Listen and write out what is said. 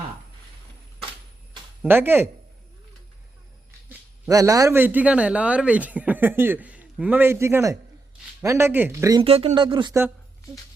ഉണ്ടാക്കേ. ഇതെല്ലാവരും വെയിറ്റിംഗ് ആണ്, എല്ലാവരും വെയിറ്റിംഗ്. ഉമ്മ വെയിറ്റിംഗ് ആണ്. വേണ്ടാക്കേ, ഡ്രീം കേക്ക് ഉണ്ടാക്ക് റുസ്ത.